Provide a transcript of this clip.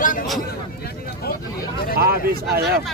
Habis ayam.